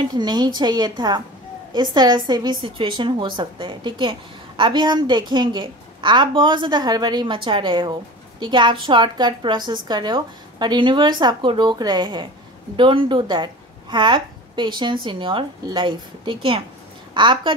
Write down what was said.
नहीं चाहिए था, इस तरह से भी सिचुएशन हो सकता है, ठीक है। अभी हम देखेंगे, आप बहुत ज़्यादा हड़बड़ी मचा रहे हो, ठीक है, आप शॉर्टकट प्रोसेस कर रहे हो, पर यूनिवर्स आपको रोक रहे हैं। Don't do that, have patience in your life, ठीक है। आपका।